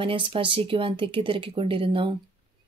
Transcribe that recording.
അവനെ സ്പർശിക്കുവാൻ തിക്കിത്തിരക്കിക്കൊണ്ടിരുന്നു.